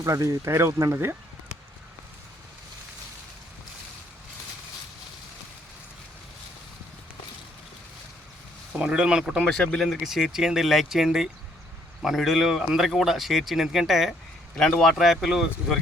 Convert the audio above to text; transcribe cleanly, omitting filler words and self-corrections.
ఇప్పుడు అది తయారవుతుందండి అది. సో మన వీడియోలు మన కుటుంబ సభ్యులందరికీ షేర్ చేయండి, లైక్ చేయండి. మన వీడియోలు అందరికీ కూడా షేర్ చేయండి. ఎందుకంటే ఇలాంటి వాటర్ యాపిల్ ఇదివరకు.